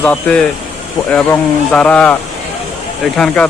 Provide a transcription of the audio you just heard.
যাতে এবং যারা এখানকার।